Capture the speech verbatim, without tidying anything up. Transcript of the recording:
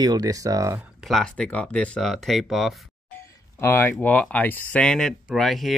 Peel this uh, plastic off, this uh, tape off. All right, well, I sand it right here.